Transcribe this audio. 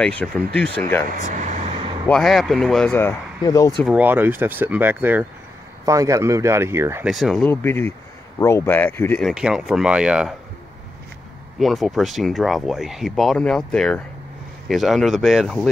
From Deuce and Guns. What happened was, you know, the old Silverado used to have sitting back there. Finally got it moved out of here. They sent a little bitty rollback who didn't account for my wonderful pristine driveway. He bought him out there. His under the bed.